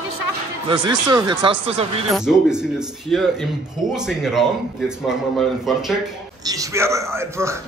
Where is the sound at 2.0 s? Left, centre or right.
Centre.